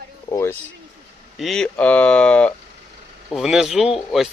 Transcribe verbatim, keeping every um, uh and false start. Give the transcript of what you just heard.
Ось. І е, внизу ось.